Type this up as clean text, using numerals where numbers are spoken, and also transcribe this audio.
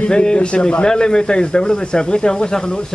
ושניתנה להם את ההזדמנות, ושהבריטים אמרו שאנחנו.